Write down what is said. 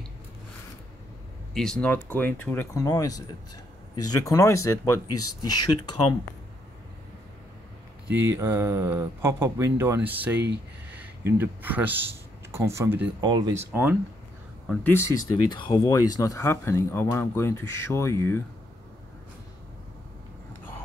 Is not going to recognize it. It's recognize it, but it should come the pop-up window and say you need to press confirm with it always on. And this is the with Huawei is not happening. I'm going to show you.